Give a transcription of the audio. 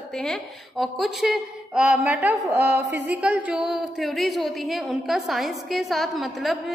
सकते हैं। और कुछ मेटाफिजिकल जो थ्योरीज होती हैं उनका साइंस के साथ मतलब।